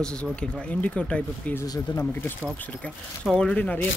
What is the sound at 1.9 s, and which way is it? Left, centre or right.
Speech, left.